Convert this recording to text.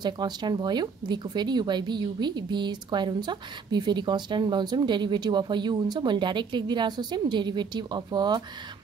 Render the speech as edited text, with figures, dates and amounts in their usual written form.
चाहिँ कन्सट्यान्ट भयो। भीको फेरि u by v, uv, v square हुन्छ। भी फेरि कन्सट्यान्ट हुन्छ, derivative of you हुन्छ। मैले डाइरेक्ट लेखिदिइरहेको छु, same derivative of.